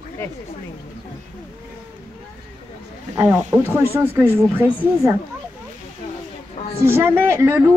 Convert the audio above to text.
Alors, autre chose que je vous précise, si jamais le loup